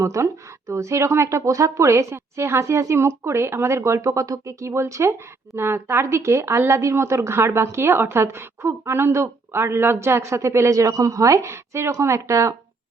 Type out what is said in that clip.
মতন। তো সেই রকম একটা পোশাক পরে সে হাসি হাসি মুখ করে আমাদের গল্পকথককে কি বলছে না, তার দিকে আহ্লাদির মতো ঘাড় বাঁকিয়ে, অর্থাৎ খুব আনন্দ আর লজ্জা একসাথে পেলে যেরকম হয় সেই রকম একটা।